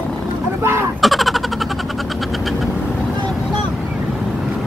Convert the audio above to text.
Ano ba?